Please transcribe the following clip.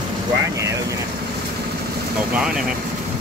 Quá nhẹ luôn nha. Một ngón anh em ha.